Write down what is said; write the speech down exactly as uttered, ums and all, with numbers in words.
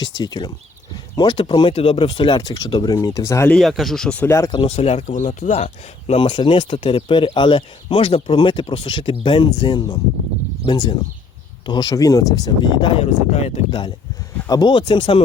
Очистителем. Можете промити добре в солярці, якщо добре вмієте. Взагалі я кажу, що солярка, ну солярка вона туди, вона масляниста, терепири, але можна промити, просушити бензином. Бензином. Того, що він оце все виїдає, роз'їдає і так далі. Або оцим самим.